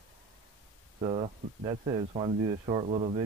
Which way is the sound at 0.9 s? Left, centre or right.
Centre.